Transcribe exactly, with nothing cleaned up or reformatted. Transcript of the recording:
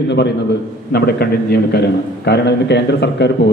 എന്ന് പറയുന്നത് നമ്മുടെ കണ്ടീൻ ജീവനക്കാരാണ്. കാരണം ഇന്ന് കേന്ദ്ര സർക്കാർ പോലും.